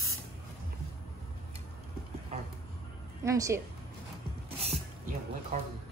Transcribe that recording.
Let me see it. Yeah, what card is it?